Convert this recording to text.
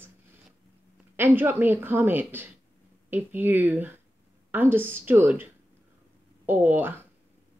And drop me a comment if you understood or